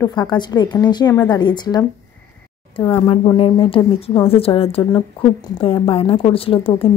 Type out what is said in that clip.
ফাঁকা ছিল, এখানে এসেই আমরা দাঁড়িয়েছিলাম। তো আমার বোনের মেয়েটা মিকি মাউসে চড়ার জন্য খুব বায়না করছিল, তো ওকে।